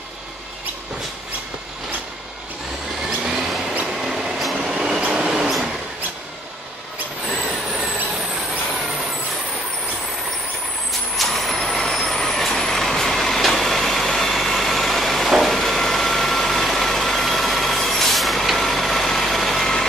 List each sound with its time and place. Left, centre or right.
3.3 s a sound: centre
3.8 s train: centre
4.6 s train: centre
11.1 s vehicle: centre